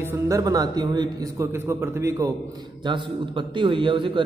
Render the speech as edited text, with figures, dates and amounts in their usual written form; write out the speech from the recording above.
सुंदर बनाती हूँ इसको, किसको? पृथ्वी को, जहाँ से उत्पत्ति हुई है उसे।